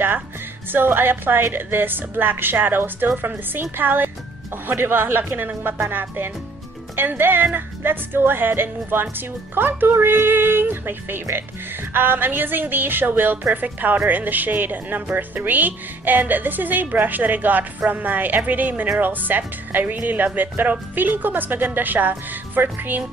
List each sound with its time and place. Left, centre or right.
0.7 s a woman's voice: right